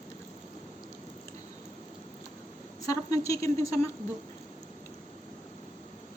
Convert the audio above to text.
Sarap ng chicken din sa McDo.